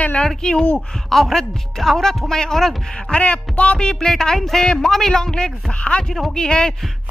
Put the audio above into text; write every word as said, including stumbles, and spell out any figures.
लड़की हूँ, औरत औरत हूँ मैं, औरत। अरे Poppy play time से mommy long legs हाजिर हो गई है।